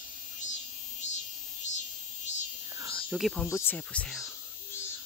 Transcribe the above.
여기 범부채 보세요.